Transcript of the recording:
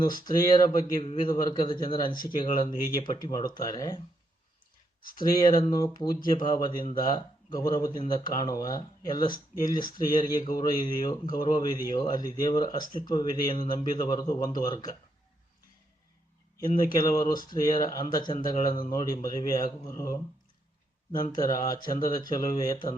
ಸ್ತ್ರೀಯರ ಬಗ್ಗೆ ವಿವಿಧ ವರ್ಗದ ಜನರ ಅನಿಸಿಕೆಗಳನ್ನು ಹೀಗೆ ಪಟ್ಟಿ ಮಾಡುತ್ತಾರೆ. ಸ್ತ್ರೀಯರನ್ನು ಪೂಜ್ಯ ಭಾವದಿಂದ, ಗೌರವದಿಂದ ಕಾಣುವ, ಎಲ್ಲಿ ಸ್ತ್ರೀಯರಿಗೆ ಗೌರವವಿದೆಯೋ ಅಲ್ಲಿ ದೇವರ ಅಸ್ತಿತ್ವವಿದೆ ಎಂದು ನಂಬಿದವರದು ಒಂದು ವರ್ಗ. ಇನ್ನು ಕೆಲವರು ಸ್ತ್ರೀಯರ ಅಂದಚಂದಗಳನ್ನು ನೋಡಿ ಮದುವೆಯಾಗುವರು. ನಂತರ ಆ ಚಂದದ ಚೆಲುವೆ ತನ್ನ.